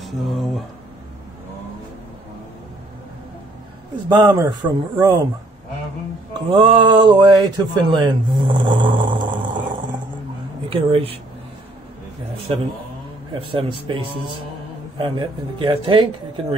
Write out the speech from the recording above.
So this bomber from Rome going all the way to Finland. You can reach, have seven spaces on it in the gas tank. You can reach.